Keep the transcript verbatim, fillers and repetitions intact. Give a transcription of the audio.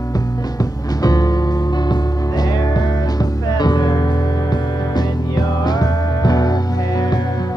There's a feather in your hair.